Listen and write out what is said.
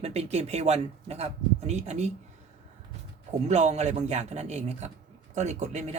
มันเป็นเกม Play 1นะครับ อันนี้ ผมลองอะไรบางอย่างเท่านั้นเองนะครับ ก็เลยกดเล่นไม่ได้